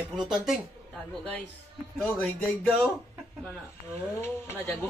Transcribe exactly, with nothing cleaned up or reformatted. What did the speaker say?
Pulutan ting. Tago guys. To, gahigda-higda oh. Mana? Oh. Mana jago.